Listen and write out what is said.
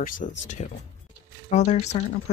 Purses too. Oh, they're starting to put